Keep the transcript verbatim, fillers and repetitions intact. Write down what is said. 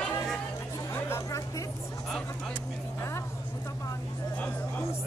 أكيد هيبقى براد بيت ال movie ده، وطبعا بروس.